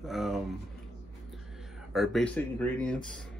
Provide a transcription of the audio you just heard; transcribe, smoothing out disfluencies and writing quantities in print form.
Our basic ingredients.